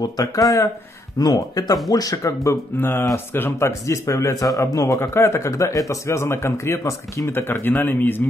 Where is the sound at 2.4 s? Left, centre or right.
Left.